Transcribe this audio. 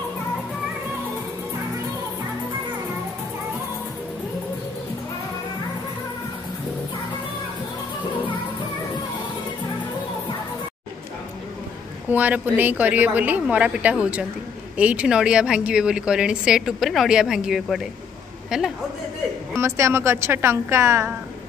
କୁଆଁର ପୁନେଇ କରିବେ ବୋଲି ମରାପିଟା ହେଉଛନ୍ତି। ଏଇଠି ନଡ଼ିଆ ଭାଙ୍ଗିବେ ବୋଲି କହିଲେଣି, ସେଟ୍ ଉପରେ ନଡ଼ିଆ ଭାଙ୍ଗିବେ କୁଆଡ଼େ। ହେଲା, ସମସ୍ତେ ଆମ ଗଛ ଟଙ୍କା।